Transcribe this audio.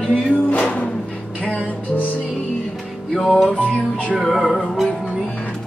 You can't see your future with me.